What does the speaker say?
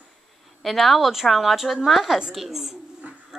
And I will try and watch it with my huskies.